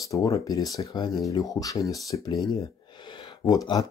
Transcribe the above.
Раствора, пересыхания или ухудшения сцепления. Вот, а